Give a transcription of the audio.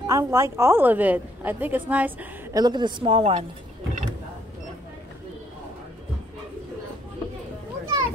I like all of it. I think it's nice. And look at the small one.